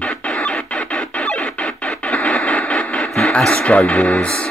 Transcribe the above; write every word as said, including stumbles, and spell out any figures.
The Astro Wars.